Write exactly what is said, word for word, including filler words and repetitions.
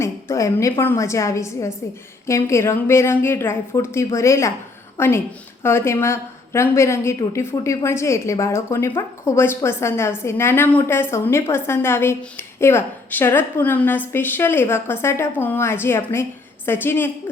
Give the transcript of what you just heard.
તો એમને પણ મજા આવી જશે, કેમ કે રંગબેરંગી ડ્રાયફ્રૂટથી ભરેલા અને તેમાં રંગબેરંગી તૂટી ફૂટી પણ છે, એટલે બાળકોને પણ ખૂબ જ પસંદ આવશે. નાના મોટા સૌને પસંદ આવે એવા શરદ પૂનમના સ્પેશિયલ એવા કસાટા પૌવા આજે આપણે સચિન.